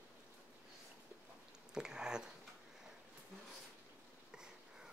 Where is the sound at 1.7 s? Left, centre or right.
Centre.